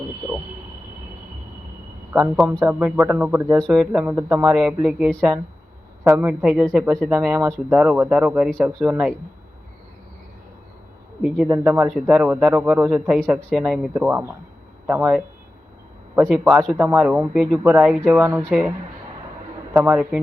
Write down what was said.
મિત્રો, confirm submit button ઉપર જશો એટલે મિત્રો, તમારી એપ્લિકેશન સબમિટ થઈ જશે. પછી તમે એમાં સુધારો વધારો કરી શકશો નહીં. બીજી દન તમારે સુધારો વધારો કરવો છે, થઈ શકશે નહીં મિત્રો આમાં. તમારે પછી પાછું તમારે હોમ પેજ ઉપર આવી જવાનું છે. તમારે.